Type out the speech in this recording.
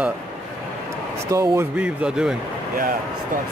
Star Wars weebs are doing. Yeah,